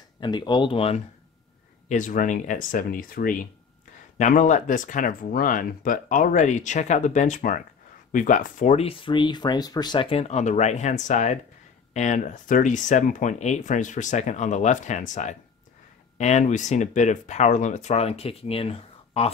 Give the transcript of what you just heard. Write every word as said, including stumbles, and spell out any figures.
And the old one is running at seventy-three. Now I'm gonna let this kind of run, but already check out the benchmark. We've got forty-three frames per second on the right-hand side and thirty-seven point eight frames per second on the left-hand side. And we've seen a bit of power limit throttling kicking in off.